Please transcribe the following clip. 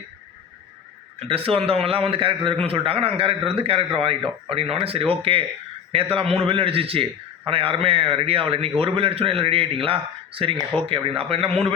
Dress வந்தவங்கலாம் வந்து character இருக்குன்னு சொல்லிட்டாங்க. நாங்கள் கேரக்டர் வந்து கேரக்டர் வாங்கிட்டோம் அப்படின்னோடனே, சரி ஓகே, நேற்றெல்லாம் 3 பெல் அடிச்சிச்சு, ஆனால் யாருமே ரெடி ஆகலை. இன்றைக்கி ஒரு பெல் அடிச்சோன்னே எல்லாம் ரெடி ஆகிட்டிங்களா? சரிங்க ஓகே அப்படின்னு. அப்போ என்ன 3.